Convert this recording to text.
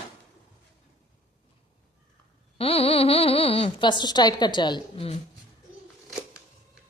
First straight cut చేయాలి.